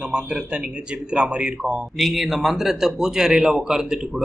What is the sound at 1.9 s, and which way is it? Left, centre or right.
Speech, centre.